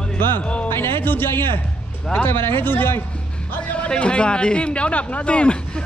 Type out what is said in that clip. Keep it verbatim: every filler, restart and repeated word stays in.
Vâng, anh đã hết run chưa anh ơi? Anh quay vào đây hết run chưa anh? Tình hình là tim đéo đập nữa rồi. Tim.